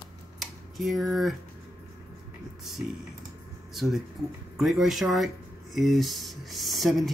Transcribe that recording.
Here, let's see. So the great white shark is 17.